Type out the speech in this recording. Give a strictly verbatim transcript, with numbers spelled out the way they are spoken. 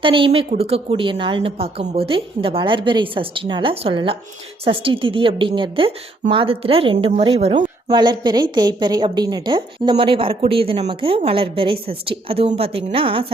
அத்தனையுமே கொடுக்கக்கூடிய நாள்னு பார்க்கும்போது இந்த வளர்பிறை சஷ்டினால சொல்லலாம். சஷ்டி திதி அப்படிங்கிறது மாதத்தில் ரெண்டு முறை வரும், வளர்பிறை தேய்பிறை அப்படின்னுட்டு. இந்த முறை வரக்கூடியது நமக்கு வளர்பிறை சஷ்டி. அதுவும் பார்த்திங்கன்னா.